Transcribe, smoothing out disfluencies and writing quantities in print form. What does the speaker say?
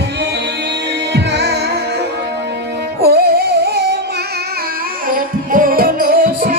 ও মা।